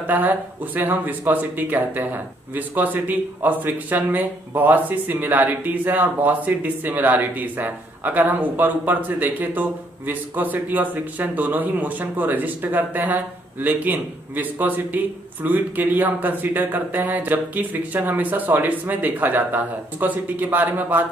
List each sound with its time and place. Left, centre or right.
0.0 s speech: right